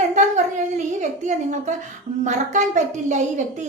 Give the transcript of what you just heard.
എന്താന്ന് പറഞ്ഞു കഴിഞ്ഞാൽ ഈ വ്യക്തിയെ നിങ്ങൾക്ക് മറക്കാൻ പറ്റില്ല. ഈ വ്യക്തി